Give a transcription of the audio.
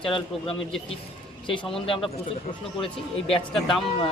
Cultural প্রোগ্রামের যে ফিস, সেই সম্বন্ধে আমরা প্রচুর প্রশ্ন করেছি। এই ব্যাচটার দাম।